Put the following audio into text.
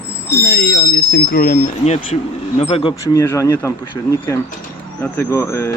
No i on jest tym królem nie nowego przymierza, nie tam pośrednikiem. Dlatego.